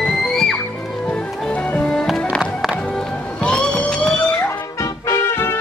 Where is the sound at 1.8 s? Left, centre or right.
Centre.